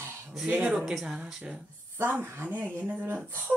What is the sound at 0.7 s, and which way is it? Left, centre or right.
Speech, centre.